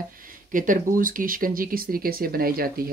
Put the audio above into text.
कि तरबूज की शिकंजी किस तरीके से बनाई जाती है।